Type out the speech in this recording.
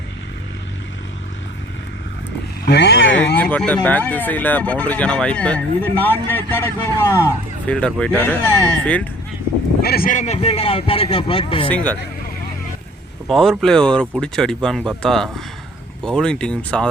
ஒரு எட்ஜ் பட்டு பேக் திசையில் பவுண்டரிக்கான வாய்ப்பு. இது நான்கை கடக்குமா? ஃபீல்டர் போயிட்டாரு. ஃபீல்ட். ஒரு சிறந்த ஃபீல்டரால் தடுக்கப்பட்டு single. Power play ஓவரை பிடிச்சி அடிப்பான்னு பார்த்தா பவுலிங் டீம்.